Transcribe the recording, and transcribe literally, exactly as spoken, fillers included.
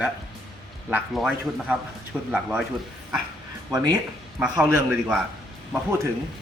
และ หลักร้อยชุดนะครับ ชุดหลักร้อยชุดอ่ะวันนี้มาเข้าเรื่องเลยดีกว่า มาพูดถึง